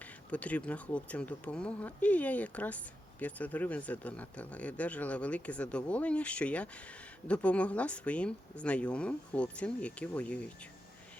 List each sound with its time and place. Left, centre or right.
0.3 s speech: centre